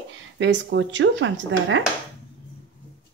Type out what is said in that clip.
వేసుకోవచ్చు పంచదార.